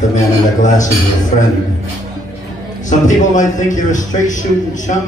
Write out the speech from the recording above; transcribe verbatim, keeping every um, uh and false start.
The man in the glasses your friend. Some people might think you're a straight-shooting chump.